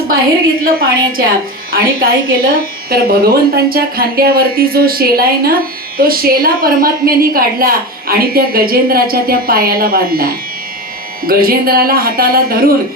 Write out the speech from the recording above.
बाहेर घेतलं पाण्याच्या आणि काय केलं तर भगवंतांच्या खांद्यावरती जो शेला आहे ना, तो शेला परमात्म्यानी काढला आणि त्या गजेंद्राच्या त्या पायाला बांधला. गजेंद्राला हाताला धरून.